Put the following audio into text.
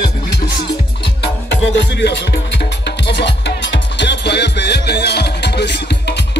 Biribi bɛsi. Ɔfa Kwasi dua so. Ɔfa yɛkɔ yɛbɛ yɛbɛ yɛ a biribi bɛsi.